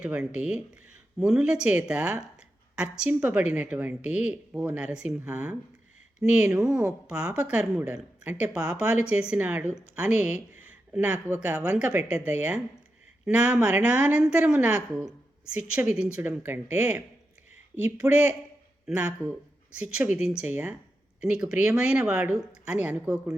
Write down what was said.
అటువంటి మునుల చేత అర్చింపబడినటువంటి ఓ నరసింహ, నేను పాపకర్ముడను, అంటే పాపాలు చేసినాడు అనే నాకు ఒక వంక పెట్టద్దయ్యా. నా మరణానంతరము నాకు శిక్ష విధించడం కంటే ఇప్పుడే నాకు శిక్ష విధించయ్యా, నీకు ప్రియమైన వాడు అని అనుకోకుండా.